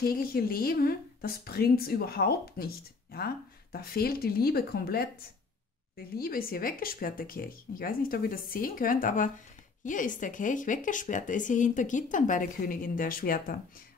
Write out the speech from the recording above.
Tägliche Leben, das bringt's überhaupt nicht. Ja, da fehlt die Liebe komplett. Die Liebe ist hier weggesperrt, der Kelch. Ich weiß nicht, ob ihr das sehen könnt, aber hier ist der Kelch weggesperrt. Der ist hier hinter Gittern bei der Königin der Schwerter.